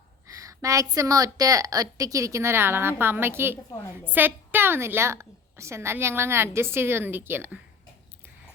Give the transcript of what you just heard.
Maximum ഒറ്റയ്ക്കിരിക്കുന്ന ഒരാളാണ്. അപ്പം അമ്മയ്ക്ക് സെറ്റാവുന്നില്ല. പക്ഷെ എന്നാലും ഞങ്ങളങ്ങനെ അഡ്ജസ്റ്റ് ചെയ്ത് വന്നിരിക്കുകയാണ്.